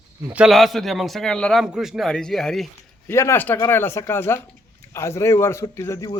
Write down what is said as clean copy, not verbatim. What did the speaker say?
चला, असू द्या मग. सगळ्यांना रामकृष्ण हरीजी हरी. या नाश्ता करायला सकाळचा. आज रविवार, सुट्टीचा दिवस.